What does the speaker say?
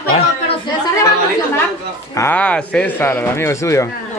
Pero César le va a emocionar. Ah, César, el amigo suyo.